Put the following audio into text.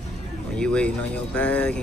When you waiting on your bag.